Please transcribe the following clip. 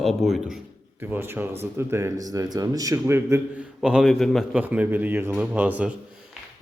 Aboydur. Divar kağızıdır, dəyərli izləyicilərimiz. İşıqlı evdir, bahalı evdir, mətbəx mebeli yığılıb hazır.